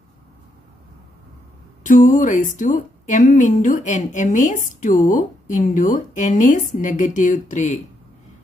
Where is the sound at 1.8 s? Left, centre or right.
Left.